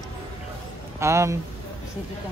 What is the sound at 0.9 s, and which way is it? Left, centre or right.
Speech, centre.